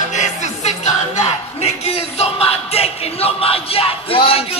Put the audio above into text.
This and 6 on that. Niggas on my dick and on my yak. One.